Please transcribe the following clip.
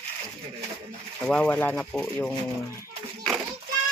Nawawala na po yung.